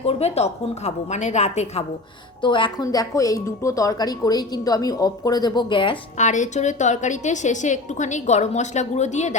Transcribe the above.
করবে তখন খাবো, মানে রাতে খাবো। তো এখন দেখো এই দুটো তরকারি করেই কিন্তু আমি অফ করে দেবো গ্যাস। আর এঁচোড়ের তরকারিতে শেষে একটুখানি গরম মশলা গুঁড়ো দিয়ে।